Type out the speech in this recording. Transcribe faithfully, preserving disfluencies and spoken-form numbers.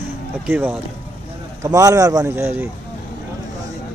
पक्की बात है। कमाल मेहरबानी चाचा जी।